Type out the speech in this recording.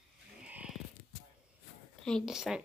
I just.